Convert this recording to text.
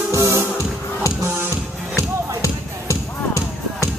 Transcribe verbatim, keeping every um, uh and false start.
Oh my goodness, wow.